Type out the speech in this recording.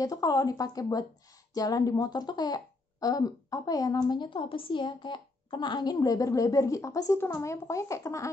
Tuh kalau dipakai buat jalan di motor tuh kayak apa ya namanya tuh, apa sih ya, kayak kena angin bleber-bleber gitu, apa sih itu namanya, pokoknya kayak kena